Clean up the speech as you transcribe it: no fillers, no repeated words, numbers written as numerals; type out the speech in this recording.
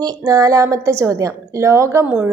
ഇനി നാലാമത്തെ ചോദ്യം, ലോകം മുഴുവൻ.